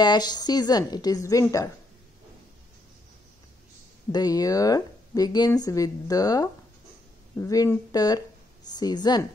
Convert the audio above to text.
Dash season. It is winter. The year begins with the winter season.